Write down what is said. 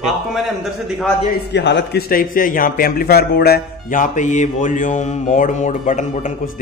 आपको मैंने अंदर से दिखा दिया इसकी हालत किस टाइप से है। यहाँ पे एम्पलीफायर बोर्ड है, यहाँ पे ये volume, mode, button कुछ।